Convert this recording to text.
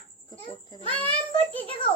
ওকে পড়তে দেবে না।